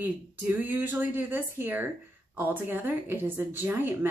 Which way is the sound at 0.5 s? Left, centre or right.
Right.